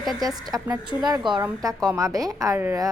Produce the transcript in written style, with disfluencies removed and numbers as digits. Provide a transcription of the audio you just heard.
এটা জাস্ট আপনার চুলার গরমটা কমাবে আর।